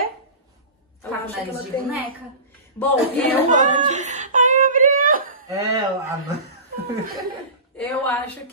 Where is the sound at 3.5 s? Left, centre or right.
Right.